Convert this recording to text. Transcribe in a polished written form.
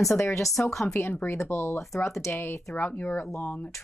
And so they are just so comfy and breathable throughout the day, throughout your long